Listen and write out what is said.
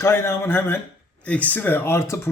Kaynağımın hemen eksi ve artı.